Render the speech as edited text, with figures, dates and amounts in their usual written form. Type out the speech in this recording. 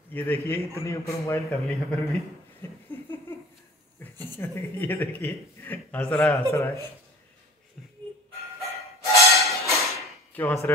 ये देखिए इतनी ऊपर मोबाइल कर लिया फिर भी। ये देखिए हंस रहा है, हंस रहा है। क्यों हंस रहे?